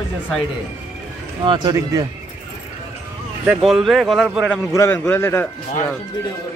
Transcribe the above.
সাইডে। আচ্ছা, দিক দিয়ে এটা গলবে, গলার পর এটা আপনি ঘুরাবেন, ঘুরালে এটা।